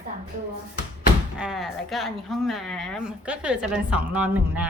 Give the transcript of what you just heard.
สามตัว แล้วก็อันนี้ห้องน้ำก็คือจะเป็น2นอน1น้